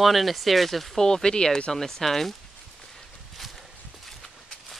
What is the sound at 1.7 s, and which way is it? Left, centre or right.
Speech, centre.